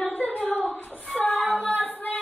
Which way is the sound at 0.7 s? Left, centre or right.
Left.